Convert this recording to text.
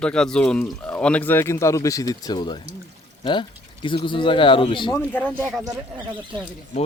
টাকা জোন, অনেক জায়গায় কিন্তু আরো বেশি দিচ্ছে বোধহয়। হ্যাঁ, কিছু কিছু জায়গায় আরো বেশি। মমিন কারণ 1000 টাকা করে।